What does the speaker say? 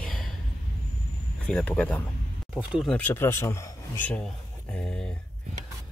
Chwilę pogadamy. Powtórne przepraszam, że